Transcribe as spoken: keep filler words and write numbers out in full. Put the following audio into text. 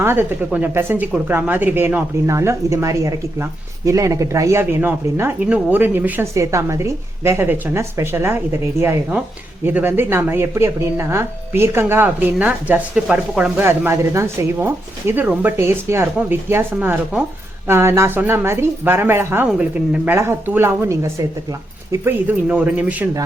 சாதத்துக்கு கொஞ்சம் பிசைஞ்சு கொடுக்குற மாதிரி வேணும் அப்படின்னாலும் இது மாதிரி இறக்கிக்கலாம். இல்லை எனக்கு ட்ரையாக வேணும் அப்படின்னா இன்னும் ஒரு நிமிஷம் சேர்த்தா மாதிரி வேக வச்சோன்னா ஸ்பெஷலாக இது ரெடி ஆயிரும். இது வந்து நாம எப்படி அப்படின்னா பீர்க்கங்காய் அப்படின்னா ஜஸ்ட் பருப்பு குழம்பு அது மாதிரி தான் செய்வோம். இது ரொம்ப டேஸ்டியாக இருக்கும், வித்தியாசமாக இருக்கும். நான் சொன்ன மாதிரி வரமிளகா உங்களுக்கு மிளகா தூளாவும் நீங்கள் சேர்த்துக்கலாம். இப்போ இது இன்னும் ஒரு நிமிஷம்.